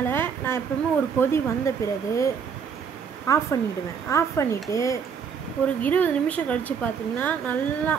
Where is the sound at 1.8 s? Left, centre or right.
Centre.